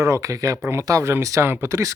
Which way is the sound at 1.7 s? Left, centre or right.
Right.